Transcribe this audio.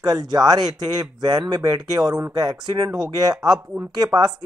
कल जा रहे थे वैन में बैठ के और उनका एक्सीडेंट हो गया है। अब उनके पास